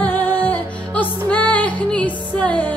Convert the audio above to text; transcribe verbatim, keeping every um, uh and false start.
Osmehni se.